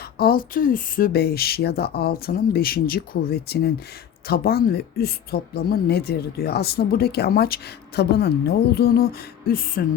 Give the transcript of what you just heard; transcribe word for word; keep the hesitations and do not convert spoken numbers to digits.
altı üssü beş ya da altının beşinci kuvvetinin taban ve üst toplamı nedir diyor. Aslında buradaki amaç tabanın ne olduğunu, üssün